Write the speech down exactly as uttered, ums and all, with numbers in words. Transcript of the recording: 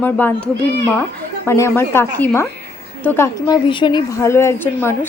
আমার বান্ধবীর মা, মানে আমার কাকিমা। তো কাকিমা ভীষণই ভালো একজন মানুষ।